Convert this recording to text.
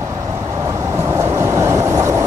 (no speech)